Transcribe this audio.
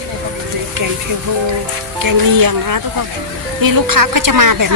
แกงเทโวแกงเลียงนะคะทุกคน นี่ลูกค้าก็จะมาแบบ